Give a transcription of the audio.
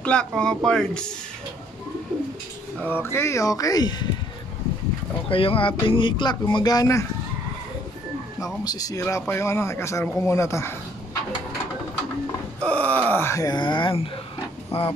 Clock, mga pards. Okay. Okay yung ating e-clock, gumagana. Naku, masisira pa yung ano. Kasarap ko muna ta. Ah, yan. Mga